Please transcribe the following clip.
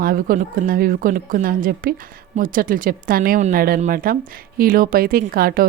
అవి కొనుక్కుందాం, ఇవి కొనుక్కుందాం అని చెప్పి ముచ్చట్లు చెప్తానే ఉన్నాడనమాట. ఈ లోపు అయితే ఇంకా ఆటో.